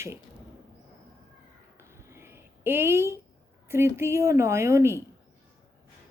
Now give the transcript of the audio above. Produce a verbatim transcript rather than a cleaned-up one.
এই তৃতীয় নয়নই।